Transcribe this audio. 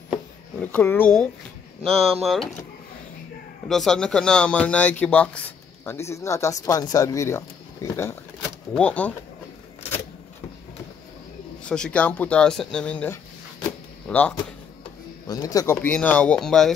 Little loop, normal. Just a little normal Nike box. And this is not a sponsored video. See that? Open. So she can put her sitting them in there. Lock. When we take up in her open by.